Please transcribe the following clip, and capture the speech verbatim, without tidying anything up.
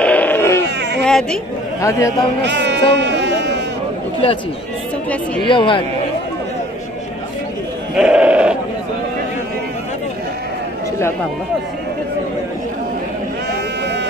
وهذه؟ هذه عطاونا ستة وثلاثين. ستة وثلاثين. هي وهذه. شو اللي عطانا؟